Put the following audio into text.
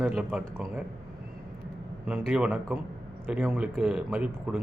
பார்த்துக்கோங்க. நன்றி, வணக்கம். பெரியவங்களுக்கு மதிப்பு கொடுங்க.